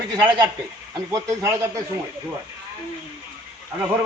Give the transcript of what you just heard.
4:30, আমি প্রত্যেক 4:30টার সময় আপনার ভোর।